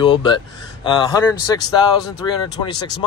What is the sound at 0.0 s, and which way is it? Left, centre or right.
Speech, centre.